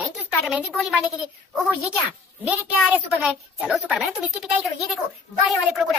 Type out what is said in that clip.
Thank you Spiderman जी गोली मारने के लिए। ओहो ये क्या, मेरे प्यारे सुपरमैन। चलो सुपरमैन तुम इसकी पिटाई करो। ये देखो बड़े वाले क्रोकोडाइल।